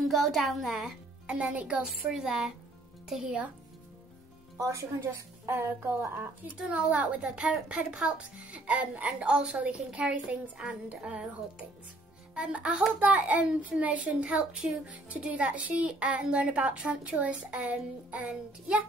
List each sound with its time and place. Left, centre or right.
0.1 s a child's voice: centre
1.4 s speech: right
1.8 s music: centre
3.1 s a child's voice: centre
4.6 s speech: right
5.5 s a woman's voice: right
6.9 s speech: right
10.6 s music: centre
12.4 s speech: centre